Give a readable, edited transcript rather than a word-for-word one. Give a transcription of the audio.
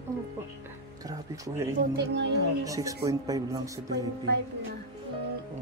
Opo. Grabe, Kuya Buti Imo. ngayon. 6.5 lang si baby. 6.5 na.